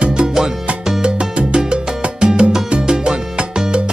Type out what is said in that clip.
One. One.